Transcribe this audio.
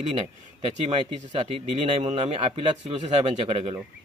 दिली नाही. त्याची माहितीसाठी दिली नाही म्हणून आम्ही अपिलात सुरोसे साहेबांच्याकडे गेलो.